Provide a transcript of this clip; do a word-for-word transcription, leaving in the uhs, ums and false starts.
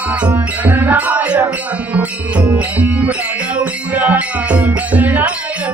गणनायक तू. कर्पूर गौरा गणनायक.